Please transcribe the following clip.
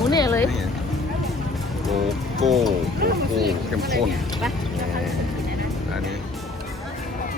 เนี่ยเลย นี่โกโก้โกโก้เข้มข้น ไป อันนี้